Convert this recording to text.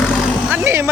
อันนี้